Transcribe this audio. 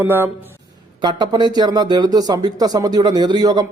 കട്ടപ്പനയിൽ ചേർന്ന ദളിത് സംയുക്ത സമിതിയുടെ നേതൃയോഗം.